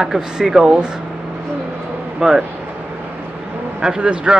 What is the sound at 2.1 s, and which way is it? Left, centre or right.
Speech, centre.